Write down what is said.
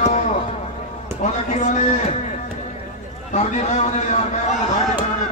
और लकी वाले सर जी, मैं यार, मैं।